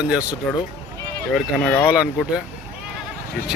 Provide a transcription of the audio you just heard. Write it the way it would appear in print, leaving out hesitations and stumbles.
చేస్తుంటాడు. ఎవరికైనా కావాలనుకుంటే.